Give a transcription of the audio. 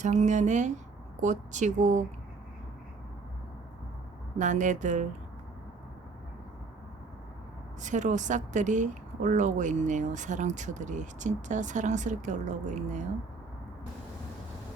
작년에 꽃 지고 난 애들 새로 싹들이 올라오고 있네요. 사랑초들이 진짜 사랑스럽게 올라오고 있네요.